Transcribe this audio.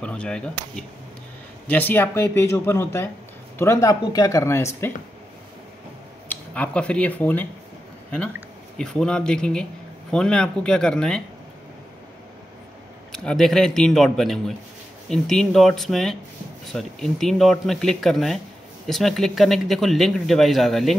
Open हो जाएगा ये। जैसे ही आपका ये पेज ओपन होता है तुरंत आपको क्या करना है, इस पर आपका फिर ये फ़ोन है, है ना, ये फ़ोन आप देखेंगे, फ़ोन में आपको क्या करना है, आप देख रहे हैं तीन डॉट बने हुए, इन तीन डॉट्स में, सॉरी, इन तीन डॉट में क्लिक करना है। इसमें क्लिक करने की देखो लिंक्ड डिवाइस आ रहा है। लिंक।